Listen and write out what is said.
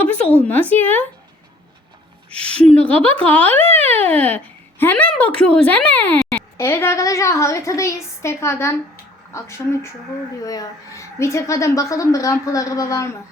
Arabası olmaz ya. Şuna bak abi. Hemen bakıyoruz hemen. Evet arkadaşlar, haritadayız tekrardan. Akşamın körü oluyor ya. Bir tekrardan bakalım bir rampalı araba var mı?